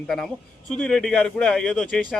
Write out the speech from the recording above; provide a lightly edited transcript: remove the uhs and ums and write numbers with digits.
సుధీర్ రెడ్డి గారు కూడా ఏదో చేసిన.